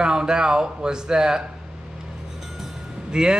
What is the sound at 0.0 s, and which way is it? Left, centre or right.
Speech, centre.